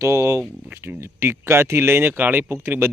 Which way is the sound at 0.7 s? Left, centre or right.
Right.